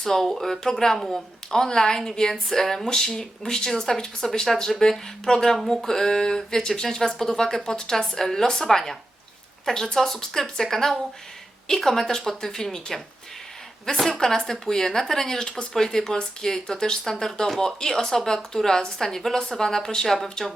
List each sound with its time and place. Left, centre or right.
0.0 s speech: centre
0.9 s a woman's voice: centre
1.5 s speech: centre
14.2 s speech: centre